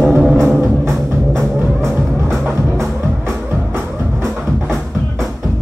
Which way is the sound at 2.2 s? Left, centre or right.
Right.